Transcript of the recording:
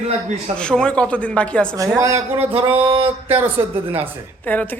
3,20,000। সময় কতদিন বাকি আছে ভাইয়া? সময় এখনো ধরো 13-14 দিন আছে। 13 থেকে।